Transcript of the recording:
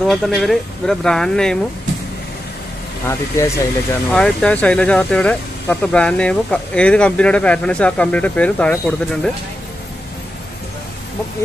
അതുപോലെ തന്നെ ഇവരെ ബ്രാൻഡ് നെയിമും ആദിത്യ ശൈലജ. ആദിത്യ ശൈലജ ആർട്ടിയുടെ കറക്റ്റ് ബ്രാൻഡ് നെയിമും ഏത് കമ്പനിയുടെ പാറ്റേൺ ആ കമ്പനിയുടെ പേരും താഴെ കൊടുത്തിട്ടുണ്ട്. അപ്പം.